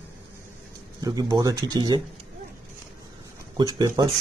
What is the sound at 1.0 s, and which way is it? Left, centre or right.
Speech, centre.